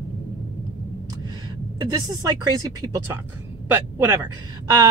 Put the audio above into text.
This is like crazy people talk, but whatever.